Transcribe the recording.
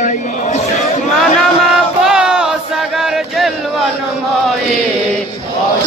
منم عباس اگر جلوه نمایی.